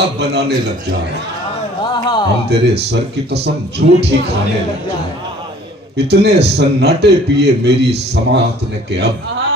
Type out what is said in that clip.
बनाने लग जाए, हम तेरे सर की कसम झूठ ही खाने लग जाए। इतने सन्नाटे पिए मेरी समाअत ने के अब।